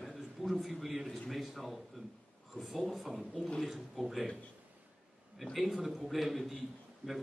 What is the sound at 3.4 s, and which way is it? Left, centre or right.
Speech, centre.